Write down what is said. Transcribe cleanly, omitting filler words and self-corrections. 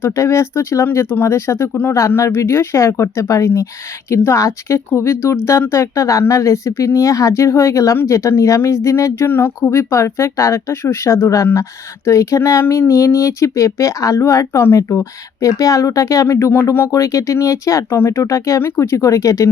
এতটাই ব্যস্ত ছিলাম যে তোমাদের সাথে কোনো রান্নার ভিডিও শেয়ার করতে পারিনি। কিন্তু আজকে খুবই দুর্দান্ত একটা রান্নার রেসিপি নিয়ে হাজির হয়ে গেলাম, যেটা নিরামিষ দিনের জন্য খুবই পারফেক্ট আর একটা সুস্বাদু রান্না। তো এখানে আমি নিয়ে নিয়েছি পেঁপে, আলু আর টমেটো। পেঁপে আলুটাকে আমি ডুমো ডুমো করে কেটে নিয়েছি আর টমেটোটাকে আমি কুচি করে কেটে।